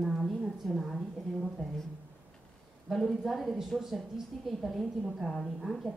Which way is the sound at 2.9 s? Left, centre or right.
Centre.